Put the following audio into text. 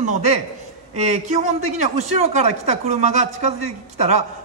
ので、基本的には後ろから来た車が近づいてきたら。